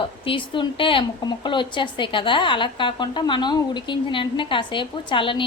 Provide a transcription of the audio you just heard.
తీస్తుంటే ముక్క ముక్కలు వచ్చేస్తాయి కదా, అలా కాకుండా మనం ఉడికించిన వెంటనే కాసేపు చల్లని.